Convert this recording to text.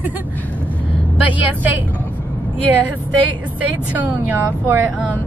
But yeah, stay tuned, y'all, for